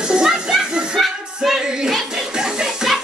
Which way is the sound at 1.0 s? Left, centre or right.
Centre.